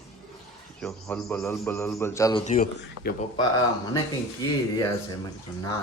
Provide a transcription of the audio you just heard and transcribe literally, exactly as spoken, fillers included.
જો હલબલ હલબલ હલબલ ચાલુ થયું કે પપ્પા મને કંઈ કહી રહ્યા છે. મેં કીધું ના.